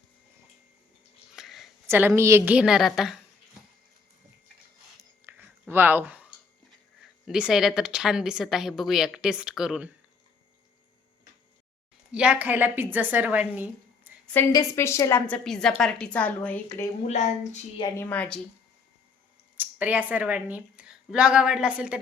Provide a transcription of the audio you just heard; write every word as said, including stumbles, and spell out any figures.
चला, मी एक घेणार आता. वाव, दिसायला तर छान दिसत आहे. बघूया टेस्ट करून. या खायला पिझ्झा सर्वांनी. संडे स्पेशल आमचा पिझ्झा पार्टी चालू आहे इकडे, मुलांची आणि माझी. तर या सर्वांनी. ब्लॉग आवडला असेल तर.